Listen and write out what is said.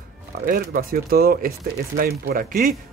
A ver, vacío todo este slime por aquí.